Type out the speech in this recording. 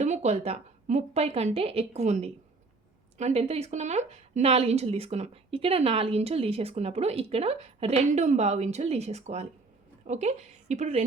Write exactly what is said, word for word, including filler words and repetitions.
నడుము కొలత ముప్పై కంటే ఎక్కువ ఉంది అంటే ఎంత తీసుకున్నాం మనం? నాలుగు ఇంచులు తీసుకున్నాం. ఇక్కడ నాలుగు ఇంచులు తీసేసుకున్నప్పుడు ఇక్కడ రెండు బావు ఇంచులు తీసేసుకోవాలి. ఓకే, ఇప్పుడు రెండు.